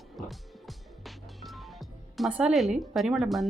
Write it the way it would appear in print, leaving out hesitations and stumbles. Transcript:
ಮಸಾಲೆಯಲ್ಲಿ ಪರಿಮಳ ಬಂದ.